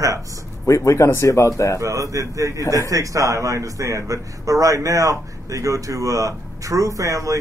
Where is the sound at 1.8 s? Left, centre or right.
Right.